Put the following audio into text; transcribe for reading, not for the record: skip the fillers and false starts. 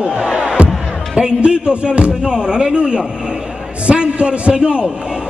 Bendito sea el Señor, aleluya. Santo el Señor.